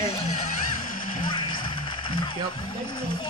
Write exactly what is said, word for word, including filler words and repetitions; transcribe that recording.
Yep.